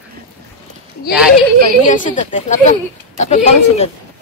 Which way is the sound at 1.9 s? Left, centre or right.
Left.